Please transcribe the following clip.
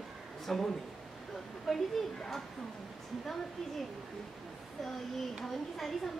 संभव नहीं। पंडित जी, आप चिंता मत कीजिए, ये हवन की सारी सामग्री।